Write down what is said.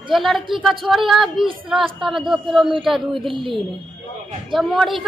जो लड़की का छोड़ी आए 20 रास्ता में 2 किलोमीटर दूर दिल्ली में, जब मोड़ी।